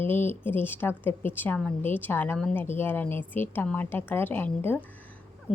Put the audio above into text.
మళ్ళీ రీస్టాక్ తెప్పించామండి, చాలామంది అడిగారనేసి. టమాటా colour and.